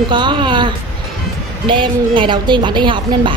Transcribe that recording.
Có đem ngày đầu tiên bạn đi học nên bạn.